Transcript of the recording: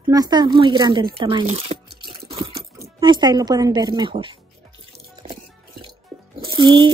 No está muy grande el tamaño. Ahí está, ahí lo pueden ver mejor. Y